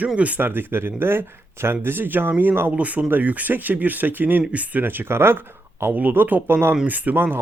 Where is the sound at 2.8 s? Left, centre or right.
Right.